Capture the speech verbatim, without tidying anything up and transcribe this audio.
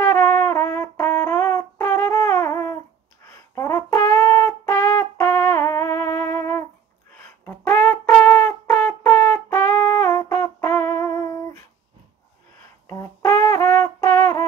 (no speech)